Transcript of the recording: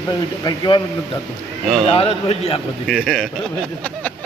કંઈ કહેવાનું જ નથી થતું. હાર જ હોય છે આખો દી. બરોબર છે.